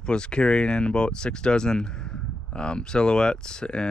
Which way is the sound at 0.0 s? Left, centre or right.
Left.